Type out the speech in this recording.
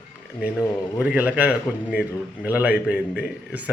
నేను ఊరికి వెళ్ళక కొన్ని నెలలు అయిపోయింది.